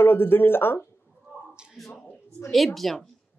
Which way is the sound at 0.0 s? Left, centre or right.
Left.